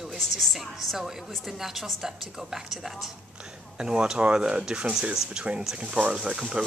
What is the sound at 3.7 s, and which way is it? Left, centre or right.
Speech, centre.